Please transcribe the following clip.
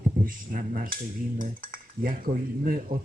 Odpuść nam nasze winy, jako i my.